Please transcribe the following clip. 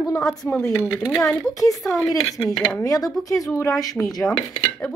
Bunu atmalıyım dedim. Yani bu kez tamir etmeyeceğim ya da bu kez uğraşmayacağım.